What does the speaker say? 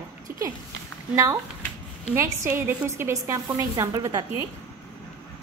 ठीक है। Now next है, देखो इसके बेस पे आपको मैं एग्जांपल बताती हूँ एक।